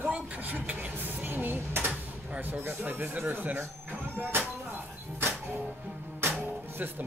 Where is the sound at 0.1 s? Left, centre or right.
Right.